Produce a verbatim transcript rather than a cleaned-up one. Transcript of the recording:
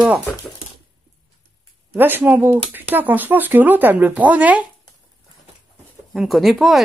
Vachement beau. Putain, quand je pense que l'autre, elle me le prenait. Elle me connaît pas, elle.